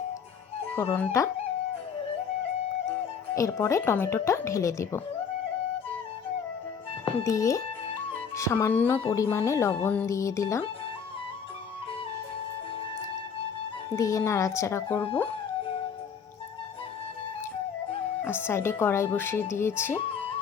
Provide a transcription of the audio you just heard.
ফোড়নটা। এরপরে টমেটোটা ঢেলে দিব। দিয়ে সামান্য পরিমাণে লবণ দিয়ে দিলাম। দিয়ে নাড়াচাড়া করব। আর সাইডে কড়াই বসিয়ে দিয়েছি।